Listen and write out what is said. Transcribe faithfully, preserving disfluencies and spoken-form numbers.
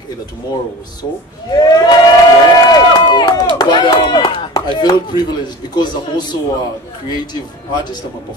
Either tomorrow or so. Yeah. But um, I felt privileged because I'm also a creative artist. I'm a